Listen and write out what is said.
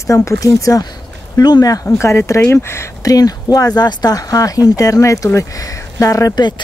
Stă în putință lumea în care trăim prin oaza asta a internetului. Dar, repet,